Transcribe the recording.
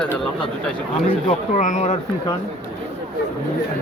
আমি ডক্টর আনোয়ার আরফিন খান। আমি।